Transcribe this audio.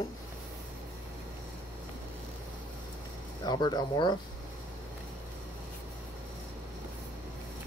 Albert Almora.